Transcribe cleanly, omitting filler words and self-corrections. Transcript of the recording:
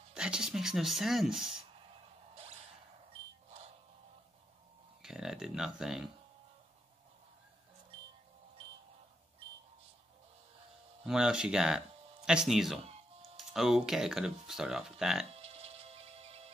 That just makes no sense. Okay, that did nothing. And what else you got? A Sneasel. Okay, I could have started off with that.